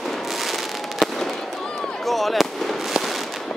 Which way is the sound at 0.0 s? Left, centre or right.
Centre.